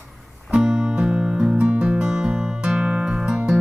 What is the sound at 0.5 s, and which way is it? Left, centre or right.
Music, centre.